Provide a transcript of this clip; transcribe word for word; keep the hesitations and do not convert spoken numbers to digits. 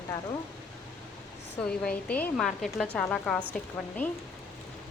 అంటారు. సో ఇవైతే మార్కెట్లో చాలా కాస్ట్ ఎక్కువండి.